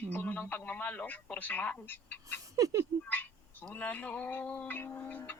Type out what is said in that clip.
Puno ng pagmamahal, oh. Puros mahal. Mula noon.